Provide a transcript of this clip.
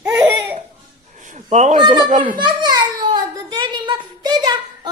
पावणी तुला काल. तेनी मग.